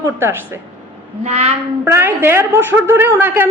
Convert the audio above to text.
করতে আসছে। না, প্রায় 1.5 বছর ধরে ওনাকে আমি।